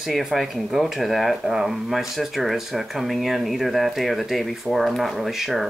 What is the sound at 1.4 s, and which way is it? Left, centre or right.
Speech, centre.